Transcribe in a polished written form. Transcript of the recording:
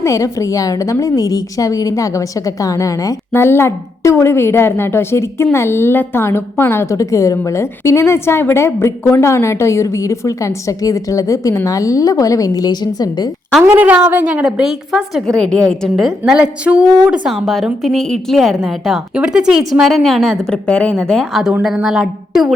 നേരം ഫ്രീ ആയതുകൊണ്ട് നമ്മൾ ഈ നിരീക്ഷ വീടിന്റെ അകവശമൊക്കെ കാണുകയാണേ. നല്ല അടിപൊളി വീടായിരുന്നു കേട്ടോ. ശരിക്കും നല്ല തണുപ്പാണ് അകത്തോട്ട് കയറുമ്പോൾ. പിന്നെന്ന് വെച്ചാൽ ഇവിടെ ബ്രിക്ക് കൊണ്ടാണ് കേട്ടോ ഈ ഒരു വീട് ഫുൾ കൺസ്ട്രക്ട് ചെയ്തിട്ടുള്ളത്. പിന്നെ നല്ലപോലെ വെന്റിലേഷൻസ് ഉണ്ട്. അങ്ങനെ രാവിലെ ഞങ്ങളുടെ ബ്രേക്ക്ഫാസ്റ്റ് ഒക്കെ റെഡി ആയിട്ടുണ്ട്. നല്ല ചൂട് സാമ്പാറും പിന്നെ ഇഡ്ഡലി ആയിരുന്നു കേട്ടോ. ഇവിടുത്തെ ചേച്ചിമാർ തന്നെയാണ് അത് പ്രിപ്പയർ ചെയ്യുന്നത്. അതുകൊണ്ട് തന്നെ നല്ല അടിപൊളി.